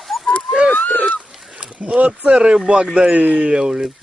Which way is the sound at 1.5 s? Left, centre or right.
Right.